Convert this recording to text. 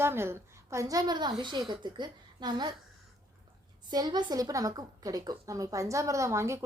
பஞ்சாமிர்தம் அபிஷேகத்துக்கு நம்ம செல்வ செழிப்பு நமக்கு கிடைக்கும். நம்ம பஞ்சாமிர்தம் வாங்கி.